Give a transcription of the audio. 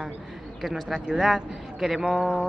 que es nuestra ciudad. Queremos